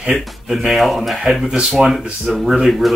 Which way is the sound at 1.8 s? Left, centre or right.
Right.